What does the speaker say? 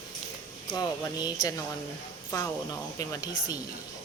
ก็วันนี้จะนอนเฝ้าน้องเป็นวันที่ 4